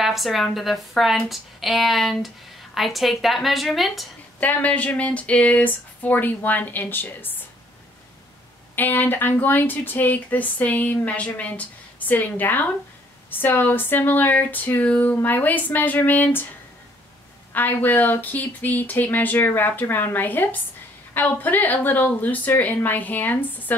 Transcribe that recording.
Wraps around to the front, and I take that measurement. That measurement is 41 inches. And I'm going to take the same measurement sitting down. So similar to my waist measurement, I will keep the tape measure wrapped around my hips. I will put it a little looser in my hands so